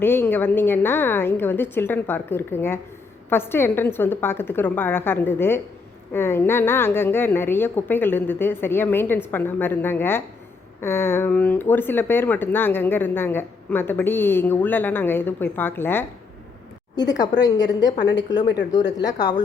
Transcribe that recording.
அப்படியே இங்கே வந்தீங்கன்னா இங்கே வந்து சில்ட்ரன் பார்க் இருக்குங்க. ஃபஸ்ட்டு என்ட்ரன்ஸ் வந்து பார்க்கறதுக்கு ரொம்ப அழகாக இருந்தது. என்னென்னா அங்கங்கே நிறைய குப்பைகள் இருந்தது. சரியாக மெயின்டெனன்ஸ் பண்ணாமல் இருந்தாங்க. ஒரு சில பேர் மட்டும்தான் அங்கங்கே இருந்தாங்க. மற்றபடி இங்கே உள்ளெல்லாம் நாங்கள் எதுவும் போய் பார்க்கல. இதுக்கப்புறம் இங்கேருந்து 12 கிலோமீட்டர் தூரத்தில் காவல்.